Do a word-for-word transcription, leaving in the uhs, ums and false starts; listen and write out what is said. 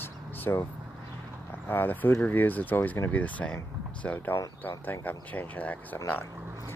So uh, the food reviews, it's always gonna be the same. So don't, don't think I'm changing that, 'cause I'm not.